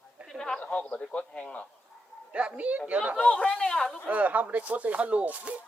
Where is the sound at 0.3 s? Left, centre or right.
Centre.